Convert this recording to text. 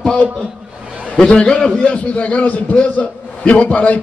Pauta, entregar na Fiesp, entregar nas empresas e vão parar em